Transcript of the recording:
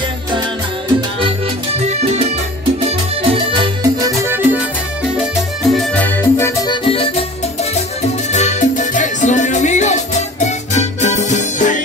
Eso, mi amigo.